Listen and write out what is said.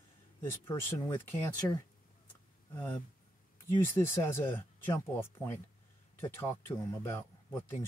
This person with cancer, use this as a jump-off point to talk to them about what things